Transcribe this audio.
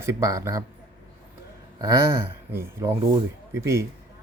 80 บาทนะครับ นี่ลองดูสิพี่ๆ